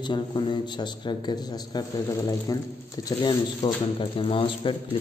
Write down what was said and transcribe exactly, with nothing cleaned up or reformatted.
Channel को नहीं subscribe किया तो सब्सक्राइब कर दो बेल आइकन। तो चलिए हम इसको ओपन करते हैं। Mouse pad.